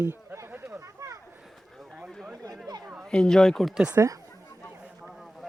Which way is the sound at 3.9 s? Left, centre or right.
Right.